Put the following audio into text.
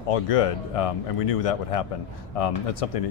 All good, and we knew that would happen. That's something that